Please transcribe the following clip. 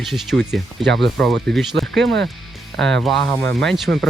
Щуці. Я буду пробувати більш легкими вагами, меншими.